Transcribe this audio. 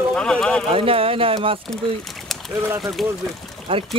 এই না, এই না, মাছ কিন্তু আর কি।